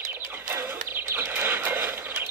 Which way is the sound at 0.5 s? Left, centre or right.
Right.